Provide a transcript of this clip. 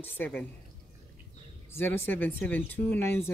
7 0772 90.